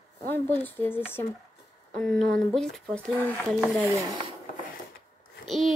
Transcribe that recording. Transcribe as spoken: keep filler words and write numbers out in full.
Он будет в следующем, но он будет в последнем календаре. И